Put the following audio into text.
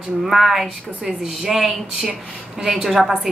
Demais, que eu sou exigente. Gente, eu já passei